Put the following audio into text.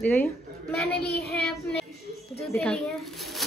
दिखाइए। मैंने लिए हैं अपने जूते लिए हैं।